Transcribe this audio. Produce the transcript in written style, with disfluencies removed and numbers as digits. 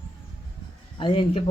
അത് എനിക്ക്.